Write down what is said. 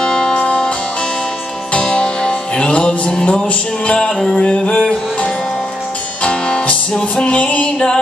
Your love's an ocean, not a river. A symphony, not.